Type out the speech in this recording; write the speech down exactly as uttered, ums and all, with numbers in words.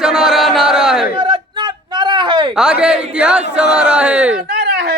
हमारा नारा है। हमारा नारा है। आगे इतिहास हमारा है। नारा है।